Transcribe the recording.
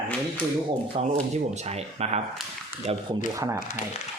อันนี้คือลูกอมซองลูกอมที่ผมใช้นะครับ เดี๋ยวผมดูขนาดให้